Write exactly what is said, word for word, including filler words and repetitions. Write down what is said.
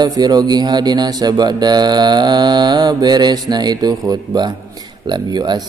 Firogiha dina sabada beresna itu khutbah lam yu'as.